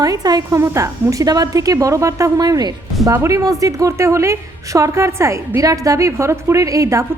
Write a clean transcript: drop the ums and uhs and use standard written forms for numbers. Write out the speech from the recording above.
নয়, চাই ক্ষমতা। মুর্শিদাবাদ থেকে বড় বার্তা হুমায়ুনের। বাবরি মসজিদ গড়তে হলে সরকার চাই, বিরাট দাবি ভরতপুরের এই দাপুটে।